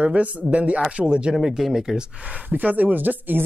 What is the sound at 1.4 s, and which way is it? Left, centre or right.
Speech, centre.